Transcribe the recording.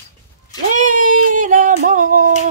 Lila mo.